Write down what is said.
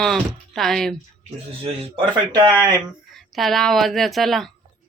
Time. Perfect time. त्याला आवाज द्या, चला.